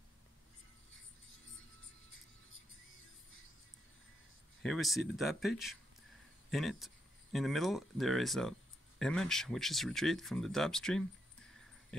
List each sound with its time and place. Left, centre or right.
1.3 s music: left
4.6 s speech: centre
6.5 s speech: centre